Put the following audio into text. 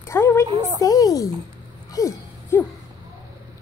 Tell her what you say. Hey, you.